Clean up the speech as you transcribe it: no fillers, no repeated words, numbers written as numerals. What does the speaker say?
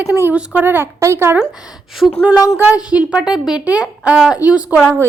এখানে ইউজ করার একটাই কারণ, শুকনো লঙ্কা শিলপাটায় বেটে ইউজ করা হয়েছে।